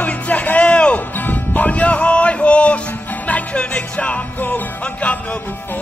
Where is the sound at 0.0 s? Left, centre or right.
Left.